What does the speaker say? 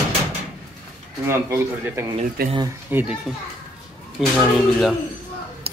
हम आपको थोड़ी देर तक मिलते हैं। ये देखिए, ये है हमें बिल्ला।